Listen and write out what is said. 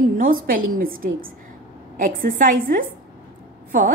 No spelling mistakes. Exercises. First,